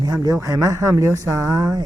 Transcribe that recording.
ห้ามเลี้ยวเห็นไหมห้ามเลี้ยวซ้าย